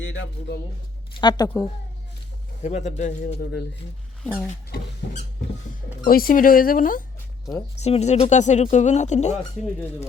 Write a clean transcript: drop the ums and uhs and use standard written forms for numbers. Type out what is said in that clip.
এটা বুড়ামু। আটটা খুব। হেমাতাটা হেমাতা উঠে। হ্যাঁ। ওই সিমেন্ট হয়ে যাবে না? হ্যাঁ। সিমেন্ট যেটুকু আছে এটুকু করবে না তিনটে? হ্যাঁ, সিমেন্ট হয়ে যাবো।